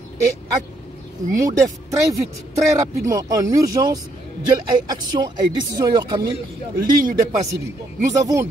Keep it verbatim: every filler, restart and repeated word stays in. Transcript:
Et ak mu def très vite, très rapidement, en urgence, jël ay actions, ay décisions yoo xam ni lii ñu dépassé lii. Nous avons.